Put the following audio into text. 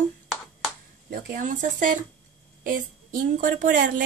Lo que vamos a hacer es incorporarle.